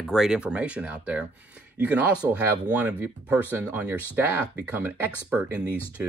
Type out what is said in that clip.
Great information out there. You can also have one of your person on your staff become an expert in these two.